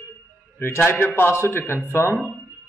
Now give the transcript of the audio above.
Retype your password to confirm.